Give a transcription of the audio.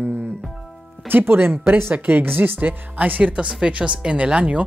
tipo de empresa que existe, hay ciertas fechas en el año.